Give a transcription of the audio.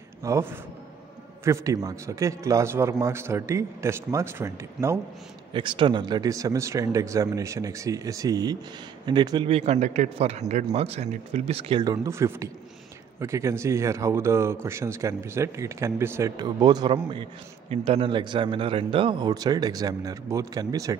Of 50 marks. Okay, classwork marks 30, test marks 20. Now external, that is semester end examination SEE, and it will be conducted for 100 marks and it will be scaled down to 50. Okay, you can see here how the questions can be set. It can be set both from internal examiner and the outside examiner, both can be set.